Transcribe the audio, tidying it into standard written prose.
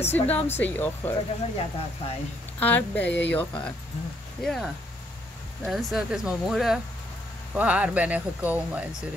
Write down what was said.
Surinaamse yoghurt. Aardbeienyoghurt. Ja. Dus dat is mijn moeder. Voor haar ben ik gekomen in Suriname.